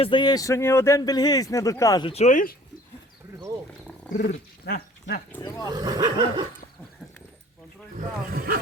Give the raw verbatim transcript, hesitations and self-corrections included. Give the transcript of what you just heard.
Здається, що ні один бельгієць не докаже, чуєш? На, на.